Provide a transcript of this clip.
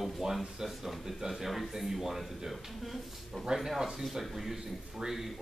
One system that does everything you want it to do. But right now, it seems like we're using three.